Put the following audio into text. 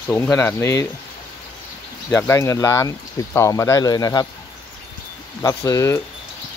สูงขนาดนี้ อยากได้เงินล้านติดต่อมาได้เลยนะครับ รับซื้อ